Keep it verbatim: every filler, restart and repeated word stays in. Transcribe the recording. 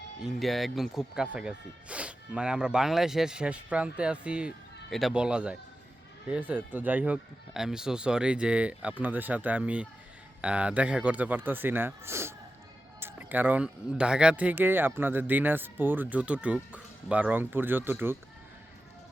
India একদম খুব কাছাকাছি, মানে আমরা বাংলাদেশের শেষ প্রান্তে আছি এটা বলা যায়, ঠিক আছে। তো যাই হোক, I am so sorry যে আপনাদের সাথে আমি দেখা করতে পারতাছি না, কারণ ঢাকা থেকে আপনাদের দিনাজপুর যতটুক বা রংপুর যতটুক।